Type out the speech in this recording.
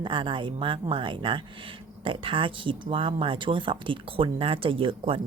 อะไรมากมายนะ แต่ถ้าคิดว่ามาช่วงเสาร์อาทิตย์คนน่าจะเยอะกว่า